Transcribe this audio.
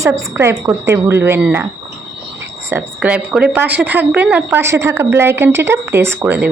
Subscribe করতে ভুলবেন না। সাবস্ক্রাইব করে পাশে থাকবেন আর পাশে থাকা বেল আইকনটিটা প্রেস করে দেবেন।